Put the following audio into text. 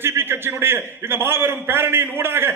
கட்சியினுடைய இந்த மாபெரும் பேரணியின் ஊடாக.